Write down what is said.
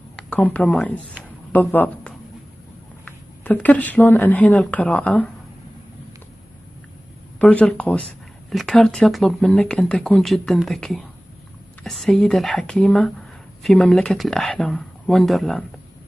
Compromise بالضبط. تذكر شلون أنهينا القراءة؟ برج القوس، الكارت يطلب منك أن تكون جدا ذكي، السيدة الحكيمة في مملكة الأحلام، Wonderland.